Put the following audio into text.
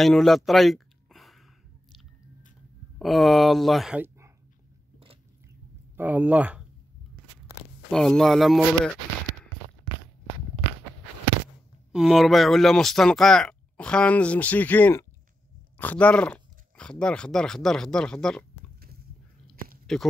عين ولا الطريق. الله حي، الله الله الله على مربيع، مربيع ولا مستنقع خانز مسكين، خضر خضر خضر خضر خضر خضر.